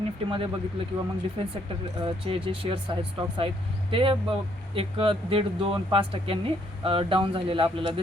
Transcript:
निफ्टीमध्ये बघितलं किंवा मग डिफेन्स सेक्टरचे जे शेअर्स आहेत, स्टॉक्स आहेत, ते 1, 1.5, 2, 5 टक्क्यांनी डाऊन झालेलं आपल्याला.